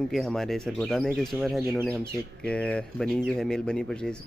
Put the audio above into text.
क्योंकि हमारे सरगोधा में कस्टमर हैं जिन्होंने हमसे एक बनी जो है मेल बनी परचेज़।